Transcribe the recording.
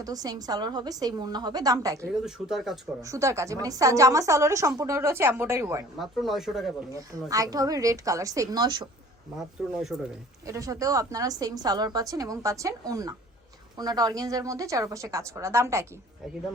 তো সেম সালোয়ার হবে, সেম ওড়না হবে, দামটা কি? এটা কিন্তু সুতার কাজ করা। সুতার কাজ, মানে জামা সালোয়ারে সম্পূর্ণ রয়েছে এমব্রয়ডারি ওয়ার্ক। মাত্র 900 টাকা পাবেন, মাত্র 900। আরেকটা হবে red colour, same 900। মাত্র 900 টাকায়। এটার সাথেও আপনারা সেম সালোয়ার পাচ্ছেন এবং পাচ্ছেন ওড়না। ওড়নাটা অর্গেনজার মধ্যে চারপাশে কাজ করা, দামটা কি? একই দাম।